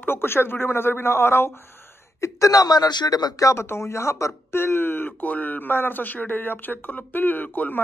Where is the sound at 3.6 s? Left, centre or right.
Left.